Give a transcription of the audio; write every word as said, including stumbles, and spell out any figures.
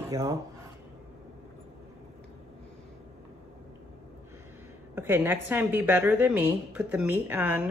Y'all. Okay, next time be better than me. Put the meat on.